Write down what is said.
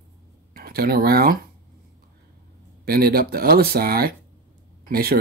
Turn around, bend it up the other side. Make sure